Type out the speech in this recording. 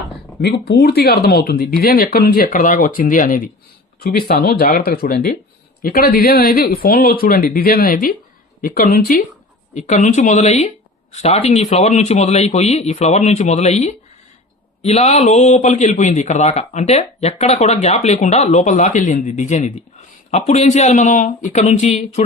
మీకు పూర్తిగా అర్థమవుతుంది డిజైన్ ఎక్కడి నుంచి ఎక్కడ దాకా వచ్చింది అనేది. చూపిస్తాను, జాగ్రత్తగా చూడండి. ఇక్కడ డిజైన్ అనేది ఫోన్లో చూడండి, డిజైన్ అనేది ఇక్కడ నుంచి మొదలయ్యి స్టార్టింగ్ ఈ ఫ్లవర్ నుంచి మొదలైపోయి ఈ ఫ్లవర్ నుంచి మొదలయ్యి ఇలా లోపలికి వెళ్ళిపోయింది ఇక్కడ దాకా. అంటే ఎక్కడ కూడా గ్యాప్ లేకుండా లోపల దాకా వెళ్ళింది డిజైన్ ఇది. అప్పుడు ఏం చేయాలి మనం? ఇక్కడ నుంచి.